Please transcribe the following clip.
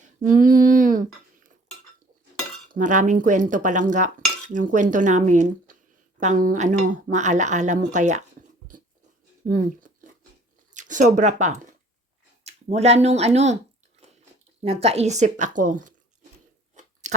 Maraming kwento palangga. Yung kwento namin, pang ano, maalaala mo kaya. Sobra pa. Mula nung ano, nagkaisip ako.